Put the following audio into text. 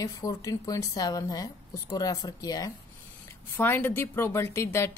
14.7 है, उसको रेफर किया है। Find the probability that